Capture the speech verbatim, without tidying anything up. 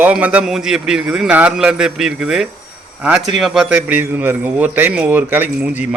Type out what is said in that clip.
கோவம் வந்தால் மூஞ்சி எப்படி இருக்குது, நார்மலாக இருந்தால் எப்படி இருக்குது, ஆச்சரியமாக பார்த்தா எப்படி இருக்குதுன்னு பாருங்க. ஒவ்வொரு டைம் ஒவ்வொரு காலைக்கு மூஞ்சி.